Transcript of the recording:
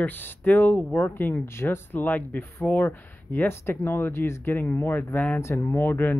Still working just like before. Yes, technology is getting more advanced and modern.